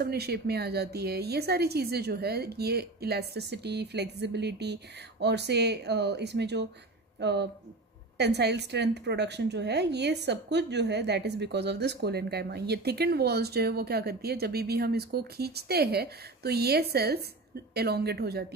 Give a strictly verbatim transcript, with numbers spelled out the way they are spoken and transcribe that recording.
अपनी शेप में आ जाती है। ये सारी चीज़ें जो है, ये इलास्टिसिटी, फ्लेक्सिबिलिटी और से इसमें जो tensile strength production जो है, ये सब कुछ जो है that is because of this collenchyma. ये थिकन्ड वॉल्स जो है वो क्या करती है, जब भी हम इसको खींचते हैं तो ये सेल्स एलोंगेट हो जाती है।